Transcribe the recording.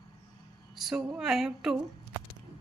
So I have to